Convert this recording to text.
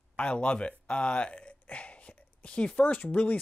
I love it. He first really